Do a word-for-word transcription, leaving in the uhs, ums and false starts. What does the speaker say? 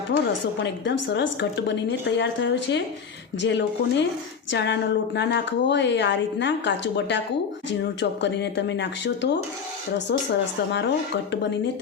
આપણો રસો પણ એકદમ સરસ ઘટ્ટ બનીને તૈયાર થયો છે. જે લોકોને ચણાનો લોટ ના નાખવો હોય એ આ રીતના કાચું બટાકું ઝીણું ચોપ કરીને તમે નાખશો તો રસો સરસ તમારો ઘટ્ટ બનીને.